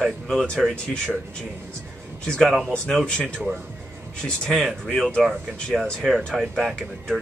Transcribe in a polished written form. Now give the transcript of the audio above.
Military t-shirt and jeans. She's got almost no chin to her. She's tanned real dark, and she has hair tied back in a dirty.